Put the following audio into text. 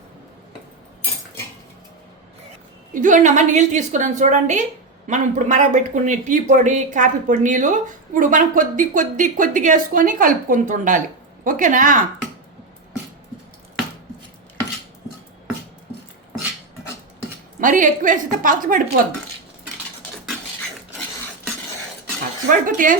ఇదిగోండి అమ్మ నీళ్ళు తీసుకున్నాను చూడండి. మనం ఇప్పుడు మరగబెట్టుకునే టీ పొడి, కాఫీ పొడి నీళ్ళు ఇప్పుడు మనం కొద్ది కొద్ది కొద్దిగా వేసుకొని కలుపుకుంటుండాలి. ఓకేనా? మరి ఎక్కువ వేసితే పలచబడిపోద్ది. పలచబడిపోతే ఏం